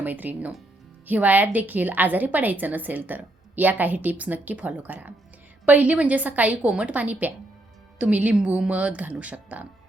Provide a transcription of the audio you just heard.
मैत्रिणींनो, हिवाळ्यात देखील आजारी पडायचं नसेल तर या काही टिप्स नक्की फॉलो करा. पहिली म्हणजे सकाळी कोमट पाणी प्या. तुम्ही लिंबू, मध घालू शकता.